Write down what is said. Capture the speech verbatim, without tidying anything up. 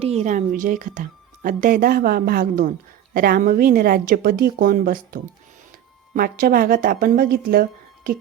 श्री रामविजय कथा, अध्याय दहावा, भाग दोन. रामविन राज्यपदी कोण बसतो. मागच्या भागात आपण बघितलं की.